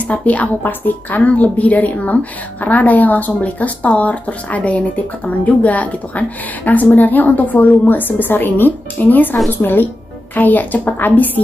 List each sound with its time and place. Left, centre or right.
0.0 s speech: left